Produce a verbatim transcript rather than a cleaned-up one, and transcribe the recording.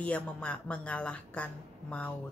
Dia mengalahkan maut.